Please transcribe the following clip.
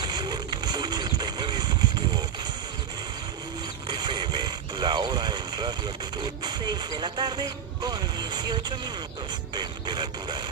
89 FM, la hora en Radio Actitud. 6 de la tarde con 18 minutos. Temperatura.